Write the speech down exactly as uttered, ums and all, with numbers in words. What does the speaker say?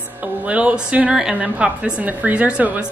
A little sooner and then popped this in the freezer so it was